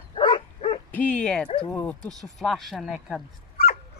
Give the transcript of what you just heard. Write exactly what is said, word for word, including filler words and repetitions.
Pije, tu, tu su flaše nekad.